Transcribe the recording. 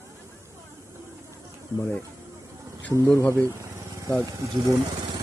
মানে সুন্দরভাবে তার জীবন।